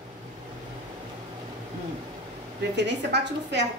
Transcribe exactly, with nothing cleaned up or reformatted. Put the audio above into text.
Hum. Preferência bate no ferro.